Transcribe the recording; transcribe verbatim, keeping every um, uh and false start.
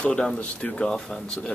Slow down this Duke offense.